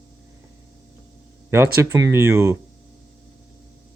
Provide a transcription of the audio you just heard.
야채 풍미유.